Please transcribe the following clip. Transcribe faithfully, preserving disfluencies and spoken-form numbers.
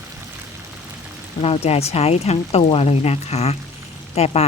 เราจะใช้ทั้งตัวเลยนะคะ แต่ปลา